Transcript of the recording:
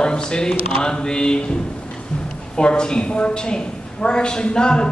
City on the 14th. 14th. We're actually not at